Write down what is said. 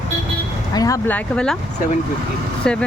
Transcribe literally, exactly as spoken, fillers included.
आणि हा ब्लॅकवाला? Seven fifty. सेवन.